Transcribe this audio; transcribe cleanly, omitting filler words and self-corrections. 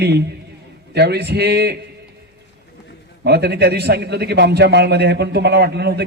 त्यावेळेस हे मला त्यांनी त्या दिवशी सांगितलं होतं की आमच्या माळमध्ये आहे, पण तुम्हाला वाटलं नव्हतं.